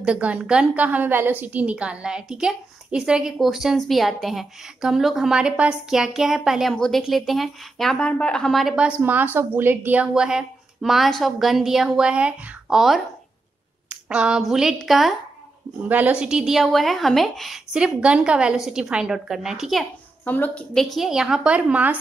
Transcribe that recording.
the gun, gun का हमें velocity निकालना है, ठीक है। इस तरह के क्वेश्चंस भी आते हैं। तो हम लोग हमारे पास क्या क्या है पहले हम वो देख लेते हैं। यहाँ पर हमारे पास mass of bullet दिया हुआ है, mass of gun दिया हुआ है और बुलेट का वेलोसिटी दिया हुआ है। हमें सिर्फ गन का velocity find out करना है, ठीक है। हम लोग देखिए यहाँ पर मास।